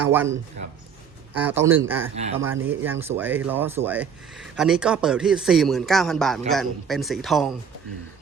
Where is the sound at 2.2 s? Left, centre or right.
Centre.